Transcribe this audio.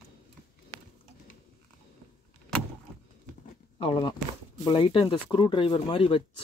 அவ்வளோதான். இப்போ லைட்டாக இந்த ஸ்க்ரூ டிரைவர் மாதிரி வச்சு.